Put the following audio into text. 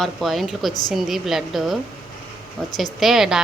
6 పాయింట్లకు వచ్చింది బ్లడ్. వచ్చేస్తే.